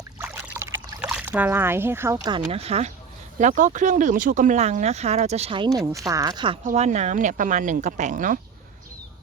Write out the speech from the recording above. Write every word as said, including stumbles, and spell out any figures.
ละลายให้เข้ากันนะคะ แล้วก็เครื่องดื่มชูกำลังนะคะ เราจะใช้หนึ่งฝาค่ะ เพราะว่าน้ำเนี่ยประมาณหนึ่งกระแป๋งเนาะ